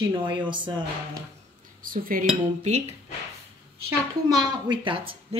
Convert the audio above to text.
Și noi o să suferim un pic. Și acum, uitați,